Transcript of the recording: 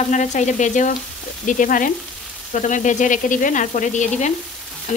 আপনারা চাইলে ভেজেও দিতে পারেন। প্রথমে ভেজে রেখে দিবেন আর পরে দিয়ে দিবেন। আমি